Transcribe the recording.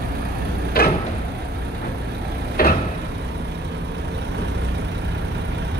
(no speech)